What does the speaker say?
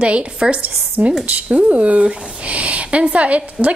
Date, first smooch. Ooh. And so it look.